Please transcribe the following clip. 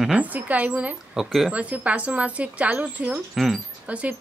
માસિક આવ્યું ને. પછી પાછું માસિક ચાલુ થયું. પછી.